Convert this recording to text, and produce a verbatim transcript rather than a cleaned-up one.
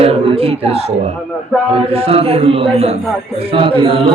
గురించి తెలుసుకోవాలి. అవి కృష్ణా తీరంలో ఉన్న కృష్ణా తీరంలో.